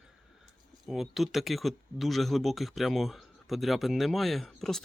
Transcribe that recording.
От тут таких от дуже глибоких прямо подряпин немає. Просто